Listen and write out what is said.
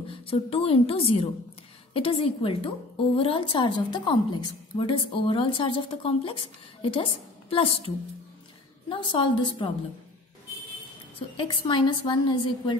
So 2 into 0. It is equal to overall charge of the complex. What is overall charge of the complex? It is plus 2. Now solve this problem. So x minus 1 is equal